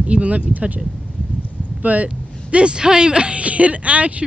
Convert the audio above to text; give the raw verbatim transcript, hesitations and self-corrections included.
even let me touch it. But this time I can actually.